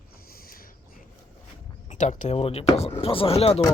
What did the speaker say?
Так, то я вроде позаглядував.